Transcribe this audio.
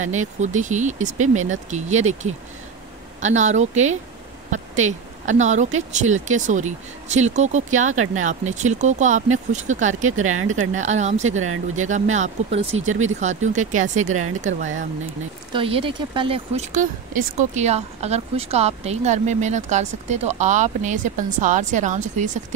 मैंने खुद ही इस पे मेहनत की। ये देखिए अनारों के पत्ते, अनारों के छिलके, सॉरी छिलकों को क्या करना है आपने, छिलकों को आपने खुश्क करके ग्राइंड करना है, आराम से ग्राइंड हो जाएगा। मैं आपको प्रोसीजर भी दिखाती हूँ कि कैसे ग्राइंड करवाया हमने। तो ये देखिए पहले खुश्क इसको किया। अगर खुश्क आप नहीं घर में मेहनत कर सकते तो आपने इसे पंसार से आराम से ख़रीद सकते।